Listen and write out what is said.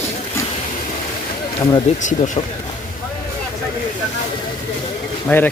আমরা দেখছি দর্শক ভাইয়েরা।